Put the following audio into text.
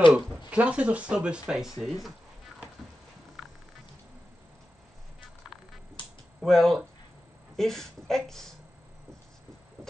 So, classes of sober spaces. Well, if X